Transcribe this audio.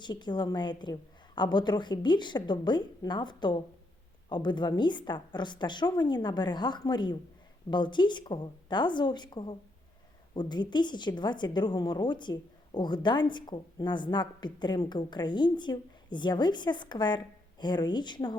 Кілометрів або трохи більше доби на авто. Обидва міста розташовані на берегах морів Балтійського та Азовського. У 2022 році у Гданську на знак підтримки українців з'явився сквер героїчного.